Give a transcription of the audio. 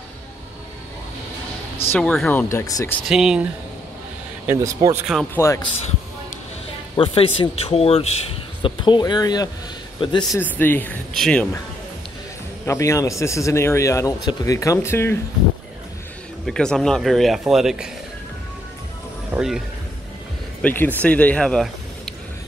So we're here on deck 16 in the sports complex. We're facing towards the pool area, but this is the gym. I'll be honest, this is an area I don't typically come to because I'm not very athletic. How are you? But you can see they have a